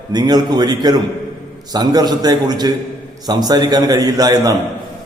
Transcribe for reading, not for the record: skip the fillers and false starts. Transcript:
നിങ്ങൾക്ക് ഒരിക്കലും സംഘർഷത്തെക്കുറിച്ച് സംസാരിക്കാൻ കഴിയില്ല എന്നാണ്.